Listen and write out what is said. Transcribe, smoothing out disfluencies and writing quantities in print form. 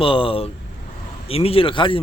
뭐 이미지를 가진.